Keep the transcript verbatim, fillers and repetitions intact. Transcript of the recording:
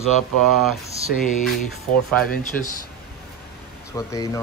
Up, uh, say four or five inches. That's what they know.